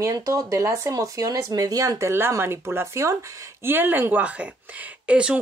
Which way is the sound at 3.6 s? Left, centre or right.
Right.